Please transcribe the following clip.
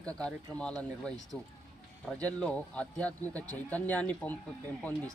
కార్యక్రమాలను నిర్వహిస్తూ ప్రజల్లో ఆధ్యాత్మిక చైతన్యాన్ని పెంపొందిస్తూ.